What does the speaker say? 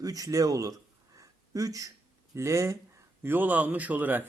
3L olur. 3L yol almış olur.